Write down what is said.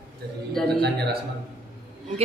Dari rekannya Rasman.